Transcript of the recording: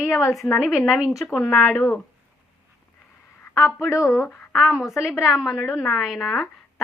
చేయవలసిందని విన్నవించుకున్నాడు. అప్పుడు ఆ ముసలి బ్రాహ్మణుడు, నాయన,